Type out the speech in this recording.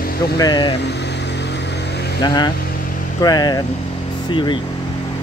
โรงแรม นะฮะ แกรนด์ซีริ